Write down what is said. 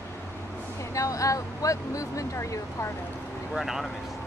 Okay, now what movement are you a part of? We're anonymous.